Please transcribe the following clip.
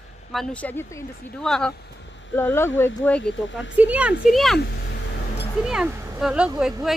Manusianya tuh individual, lo lo gue gue gitu kan. Sinian, sinian, sinian, lo lo gue gue.